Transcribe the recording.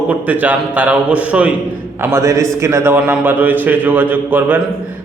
করতে চান তারা অবশ্যই আমাদের স্ক্রিনে দেওয়া নাম্বার রয়েছে, যোগাযোগ করবেন।